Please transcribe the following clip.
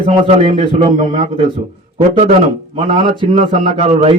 సంవత్సరాలు ఏం చేసిందో మాకు తెలుసు. కొత్తదనం, మా నాన్న చిన్న సన్నకారు రైతు.